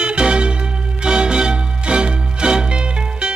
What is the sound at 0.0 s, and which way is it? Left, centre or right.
Music, right.